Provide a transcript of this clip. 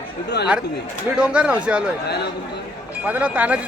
कुठून आले तुम्ही? मी डोंगर नावशी आलोय. काय नाव तुमचं? माझं नाव तानाजी.